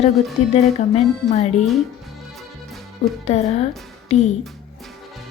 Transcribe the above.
ಗೊತ್ತಿದ್ದರೆ ಕಮೆಂಟ್ ಮಾಡಿ. ಉತ್ತರ ಟೀ.